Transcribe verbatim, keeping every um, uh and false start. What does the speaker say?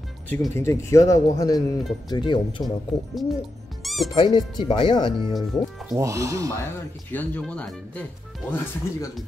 지금 굉장히 귀하다고 하는 것들이 엄청 많고, 오! 그 다이네스티 마야 아니에요 이거? 와. 요즘 마야가 이렇게 귀한 종은 아닌데 워낙 사이즈가 좀.